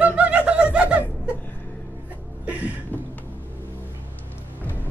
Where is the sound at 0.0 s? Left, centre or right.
Centre.